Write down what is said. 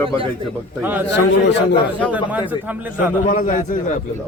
बघायचं, बघता येईल. माणसं थांबले. संगोबाला जायचंय आपल्याला.